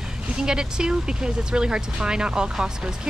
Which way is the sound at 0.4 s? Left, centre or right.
Centre.